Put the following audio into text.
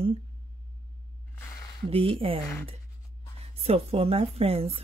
The end. So for my friends